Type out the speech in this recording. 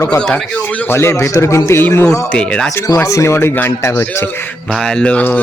কথা, হলের ভেতরে কিন্তু এই মুহূর্তে রাজকুমার সিনেমার ওই গানটা হচ্ছে, ভালো।